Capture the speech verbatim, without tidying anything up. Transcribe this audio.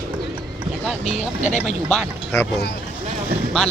แต่ก็ดีครับจะได้มาอยู่บ้าน ครับผม บ้าน